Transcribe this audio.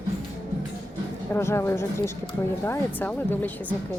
Рожевий вже трішки проїдається, але дивлячись який.